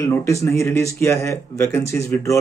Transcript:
Notice नहीं release किया है, वैकेंसीज विड्रॉल।